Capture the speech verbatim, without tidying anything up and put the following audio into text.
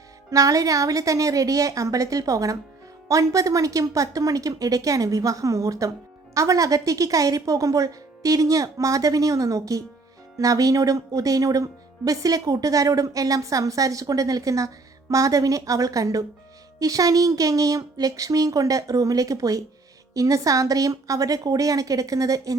നാളെ രാവിലെ തന്നെ റെഡിയായി അമ്പലത്തിൽ പോകണം. ഒൻപത് മണിക്കും പത്ത് മണിക്കും ഇടയ്ക്കാണ് വിവാഹ മുഹൂർത്തം. അവൾ അകത്തേക്ക് കയറിപ്പോകുമ്പോൾ തിരിഞ്ഞ് മാധവിനെ ഒന്ന് നോക്കി. നവീനോടും ഉദയനോടും ബസ്സിലെ കൂട്ടുകാരോടും എല്ലാം സംസാരിച്ചു കൊണ്ട് നിൽക്കുന്ന മാധവിനെ അവൾ കണ്ടു. ഇഷാനിയും ഗംഗയും ലക്ഷ്മിയും കൊണ്ട് റൂമിലേക്ക് പോയി. ഇന്ന് സാന്ദ്രയും അവരുടെ കൂടെയാണ് കിടക്കുന്നത്.